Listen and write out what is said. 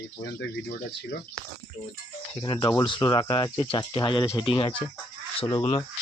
এই পর্যন্ত ভিডিওটা ছিল। তো সেখানে ডবল স্লো রাখা আছে, 4টে হাজারে সেটিং আছে 16গুলো।